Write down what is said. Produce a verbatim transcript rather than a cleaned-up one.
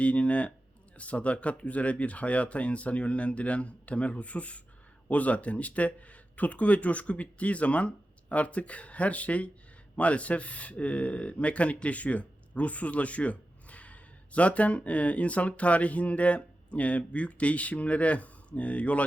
Dinine sadakat üzere bir hayata insanı yönlendiren temel husus o zaten. İşte tutku ve coşku bittiği zaman artık her şey maalesef e, mekanikleşiyor, ruhsuzlaşıyor. Zaten e, insanlık tarihinde e, büyük değişimlere e, yol